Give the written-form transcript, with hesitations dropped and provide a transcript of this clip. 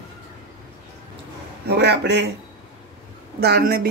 હવે આપણે દાળને બી.